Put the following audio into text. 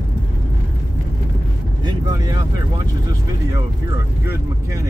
Anybody out there watches this video, if you're a good mechanic,